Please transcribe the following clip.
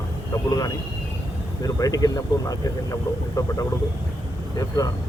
డబ్బులు కానీ మీరు బయటికి వెళ్ళినప్పుడు, లాకేసి వెళ్ళినప్పుడు ఇంట్లో పెట్టకూడదు. సేఫ్గా.